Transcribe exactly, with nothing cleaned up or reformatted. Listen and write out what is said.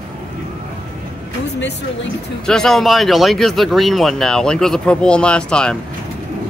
Who's Mister Link two K? Just a reminder, Link is the green one now. Link was the purple one last time.